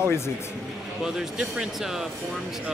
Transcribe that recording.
How is it? Well, there's different forms.